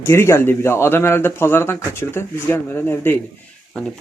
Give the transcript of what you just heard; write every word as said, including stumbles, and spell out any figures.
Geri geldi bir daha. Adam herhalde pazardan kaçırdı. Biz gelmeden evdeydi. Hani.